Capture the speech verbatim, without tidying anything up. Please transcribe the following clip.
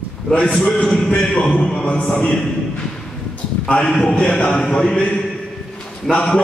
Rais wetu mpendwa huyu Mama Samia alipokea taarifa ile na.